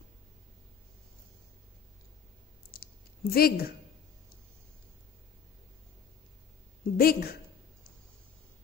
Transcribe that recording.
Wig, big.